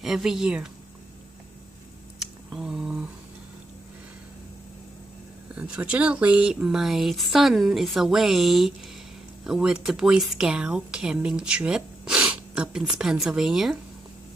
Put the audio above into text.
Every year. Unfortunately, my son is away with the Boy Scout camping trip up in Pennsylvania.